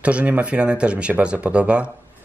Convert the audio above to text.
To, że nie ma firanek, też mi się bardzo podoba.